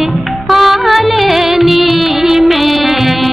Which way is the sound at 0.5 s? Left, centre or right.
Centre.